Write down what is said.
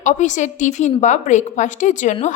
অফিসের টিফিন বা ব্রেকফাস্টের জন্য।